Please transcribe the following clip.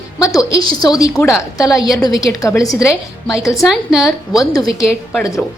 ಮತ್ತು ಇಶ್ ಸೋಧಿ ಕೂಡ ತಲಾ 2 ವಿಕೆಟ್ ಕಬಳಿಸಿದ್ರೆ ಮೈಕಲ್ ಸ್ಯಾಂಟ್ನರ್ 1 ವಿಕೆಟ್ ಪಡೆದ್ರು.